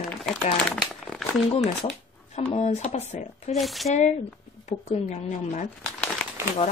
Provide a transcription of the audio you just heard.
약간 궁금해서 한번 사봤어요. 프레첼 볶음 양념맛. 이거랑.